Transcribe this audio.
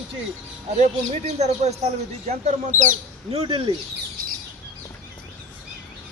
నుంచి రేపు మీటింగ్ జరగబోయే స్థలం ఇది జంతర్ మంతర్, న్యూఢిల్లీ.